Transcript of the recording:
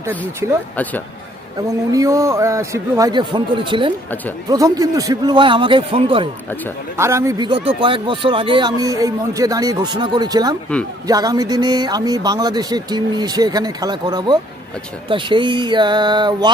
দিয়েছিল। আচ্ছা। এবং উনিও শিপলু ভাইকে ফোন করেছিলেন। আচ্ছা। প্রথম কিন্তু শিপলু ভাই আমাকে ফোন করে। আচ্ছা। আর আমি বিগত কয়েক বছর আগে আমি এই মঞ্চে দাঁড়িয়ে ঘোষণা করেছিলাম যে আগামী দিনে আমি বাংলাদেশের টিম নিয়ে এসে এখানে খেলা করাবো। আচ্ছা। তা সেই।